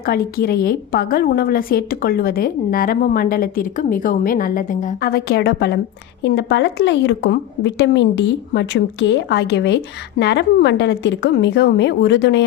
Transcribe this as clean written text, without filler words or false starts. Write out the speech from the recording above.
தக்காளி கீரையை பகல் உணவில் சேர்த்துக்கொள்வது நரம்பு மண்டலத்திற்கு மிகவுமே நல்லதுங்க. அவகேடோ பழம். இந்த பழத்தில் இருக்கும் விட்டமின் டி மற்றும் கே ஆகியவை நரம்பு மண்டலத்திற்கு மிகவுமே உறுதுணையாக.